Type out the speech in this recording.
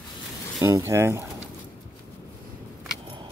Okay.